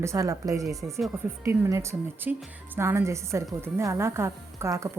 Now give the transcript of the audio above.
సార్లు అప్లై చేసేసి ఒక 15 మినిట్స్ ఉన్నిచ్చి స్నానం చేస్తే సరిపోతుంది. అలా కాకపోతే.